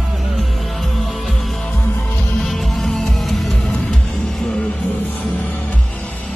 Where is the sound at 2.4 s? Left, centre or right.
Centre.